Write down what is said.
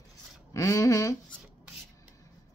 Mm-hmm.